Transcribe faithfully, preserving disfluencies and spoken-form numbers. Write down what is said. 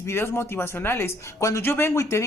Videos motivacionales. Cuando yo vengo y te digo